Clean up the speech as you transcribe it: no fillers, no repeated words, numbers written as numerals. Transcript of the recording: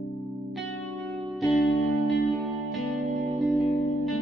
(no speech)